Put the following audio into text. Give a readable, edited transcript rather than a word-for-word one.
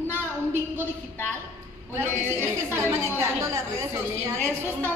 Un bingo digital. Claro que sí, que está manejando las redes sociales. Eso está.